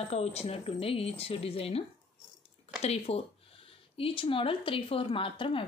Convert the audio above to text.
దాకా వచ్చినట్టుండే each design 3-4, each model 3-4 మాత్రం.